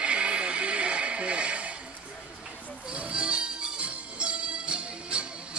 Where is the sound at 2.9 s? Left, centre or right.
Right.